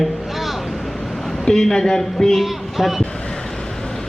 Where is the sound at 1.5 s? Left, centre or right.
Centre.